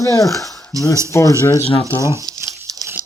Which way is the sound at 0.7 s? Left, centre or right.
Right.